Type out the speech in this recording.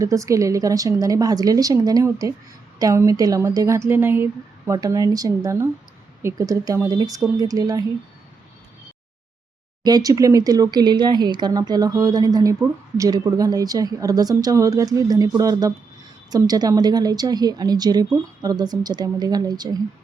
केलेले, कारण शेंगदाणे भाजलेले शेंगदाणे होते, त्यामुळे मी तेलामध्ये घातले नाहीत. वाटाणा आणि शेंगदाणा एकत्र त्यामध्ये मिक्स करून घेतलेला आहे. गॅसची फ्लेम इथे लो केलेली आहे, कारण आपल्याला हळद आणि धणेपूड जिरेपूड घालायचे आहे. अर्धा चमचा हळद घातली, धणेपूड अर्धा चमचा त्यामध्ये घालायचे आहे आणि जिरेपूड अर्धा चमचा त्यामध्ये घालायचे आहे.